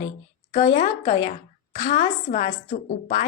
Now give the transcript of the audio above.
કયા કયા ખાસ વાસ્તુ ઉપાય.